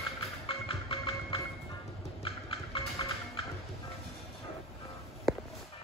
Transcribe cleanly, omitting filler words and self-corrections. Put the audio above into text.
(no speech)